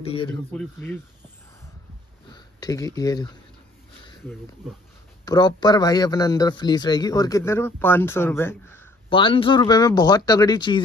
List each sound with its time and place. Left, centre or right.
0.0 s a man's voice: left
0.3 s a man's voice: centre
2.3 s speech: centre
5.2 s a man's voice: centre
9.1 s a man's voice: left